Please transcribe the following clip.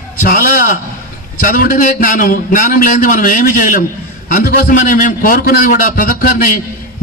చాలా చదువుంటేనే జ్ఞానం, జ్ఞానం లేనిది మనం ఏమీ చేయలేం. అందుకోసమని మేము కోరుకున్నది కూడా ప్రతి ఒక్కరిని.